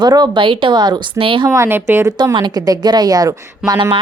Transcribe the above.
ఎవరో బయట వారు స్నేహం అనే పేరుతో మనకి దగ్గరయ్యారు. మన.